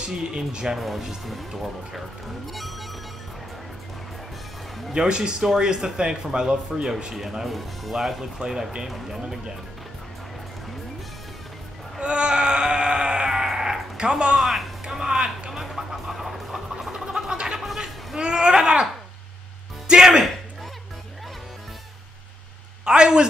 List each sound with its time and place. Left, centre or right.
0.0 s speech: centre
0.7 s speech: centre
4.9 s speech: centre
7.2 s speech: centre
12.0 s a sound: right
13.9 s speech: right
14.3 s music: centre
15.5 s music: centre
17.6 s a sound: centre
18.1 s a sound: right
19.9 s music: centre
22.8 s a sound: right